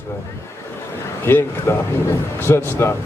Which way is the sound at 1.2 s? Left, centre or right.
Left.